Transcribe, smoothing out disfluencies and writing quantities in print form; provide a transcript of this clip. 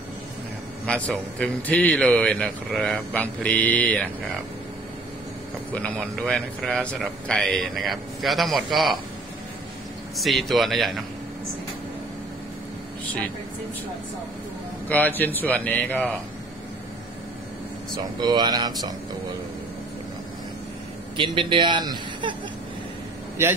นะครับมาส่งถึงที่เลยนะครับ บางพลีนะครับ ขอบคุณน้องมนต์ด้วยนะครับสำหรับไก่นะครับ ก็ทั้งหมดก็4ตัวนะใหญ่เนาะ สี่ เป็นชิ้นส่วนสองตัว ก็ชิ้นส่วนนี้ก็2ตัวนะครับ2ตัวเลยขอบคุณมากๆกินเป็นเดือน ยาย